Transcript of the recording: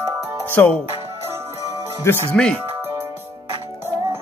So this is me.